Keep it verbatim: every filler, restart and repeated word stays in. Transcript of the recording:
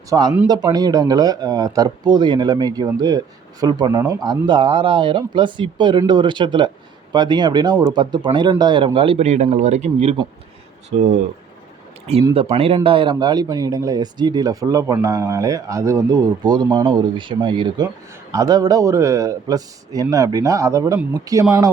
So அந்த பணியிடங்களை தற்போதைய நிலைமைக்கு வந்து ஃபில் பண்ணணும். அந்த ஆறாயிரம் ப்ளஸ் இப்போ ரெண்டு வருஷத்தில் பார்த்தீங்க அப்படின்னா ஒரு பத்து பன்னிரெண்டாயிரம் காலி பணியிடங்கள் வரைக்கும் இருக்கும். ஸோ இந்த பன்னிரெண்டாயிரம் காலி பணியிடங்களை எஸ்ஜிடியில் ஃபில்லப் பண்ணாங்கனாலே அது வந்து ஒரு போதுமான ஒரு விஷயமா இருக்கும். அதை விட ஒரு ப்ளஸ் என்ன அப்படின்னா, அதை விட முக்கியமான.